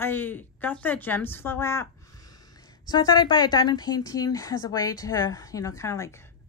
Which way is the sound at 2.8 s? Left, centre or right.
Centre.